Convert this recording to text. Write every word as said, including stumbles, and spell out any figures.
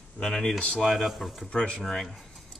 Then I need to slide up a compression ring.